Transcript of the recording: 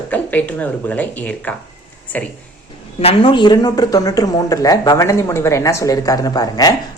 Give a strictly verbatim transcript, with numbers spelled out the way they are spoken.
சொற்கள் வேற்றுமை உருபுகளை ஏற்கா. சரி, நன்னூல் இருநூற்று தொண்ணூற்று மூன்றுல பவணந்தி முனிவர் என்ன சொல்லியிருக்காருன்னு பாருங்க.